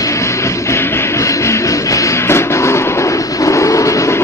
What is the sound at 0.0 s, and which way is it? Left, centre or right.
Music, left.